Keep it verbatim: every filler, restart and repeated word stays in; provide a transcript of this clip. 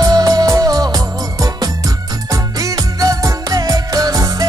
It doesn't make a sense.